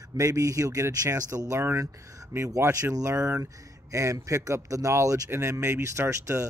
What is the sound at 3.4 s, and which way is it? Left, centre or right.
Speech, right.